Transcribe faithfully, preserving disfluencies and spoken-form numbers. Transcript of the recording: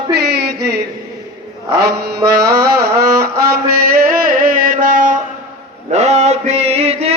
নবীজির আম্মা আমেনা, নবীজির।